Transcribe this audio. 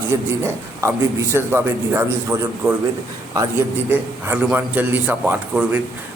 আজকের দিনে আপনি বিশেষভাবে নিরামিষ ভোজন করবেন। আজকের দিনে হনুমান চল্লিশা পাঠ করবেন।